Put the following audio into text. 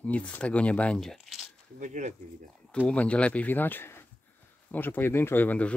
Nic z tego nie będzie. Tu będzie lepiej widać. Tu będzie lepiej widać? Może pojedynczo je będę wrzucał.